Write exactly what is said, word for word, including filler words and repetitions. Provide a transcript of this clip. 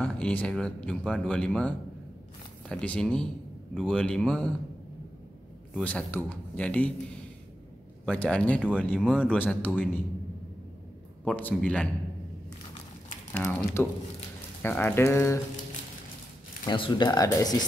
Ini saya sudah jumpa dua lima, tadi sini dua lima dua satu. Jadi bacaannya dua lima dua satu ini port sembilan. Nah, untuk yang ada yang sudah ada.